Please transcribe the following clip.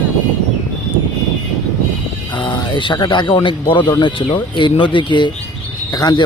এই শাখাটা আগে অনেক বড় ধরনের ছিল। এই নদীকে এখান দিয়ে।